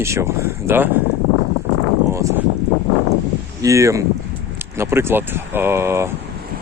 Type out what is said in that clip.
Да? От. І, наприклад,